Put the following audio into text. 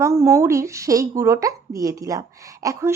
এবং মৌরির সেই গুঁড়োটা দিয়ে দিলাম। এখন।